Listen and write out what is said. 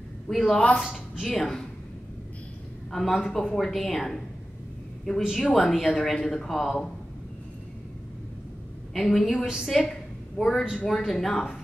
We lost Jim a month before Dan. It was you on the other end of the call. And when you were sick, words weren't enough.